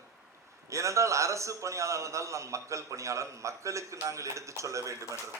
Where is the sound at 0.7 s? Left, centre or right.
Right.